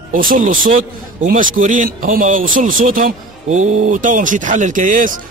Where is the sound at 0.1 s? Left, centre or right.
Right.